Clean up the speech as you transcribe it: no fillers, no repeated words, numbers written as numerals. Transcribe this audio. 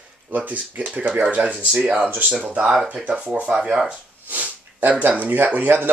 Look to pick up yards. As you can see, just simple dive. I picked up 4 or 5 yards. Every time when you have the